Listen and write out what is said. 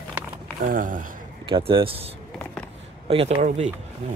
Got this. Oh, you got the Oral-B.